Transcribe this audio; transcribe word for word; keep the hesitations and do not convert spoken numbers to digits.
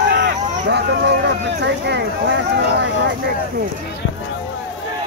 About to load up and take aim, flashing the light right next to him.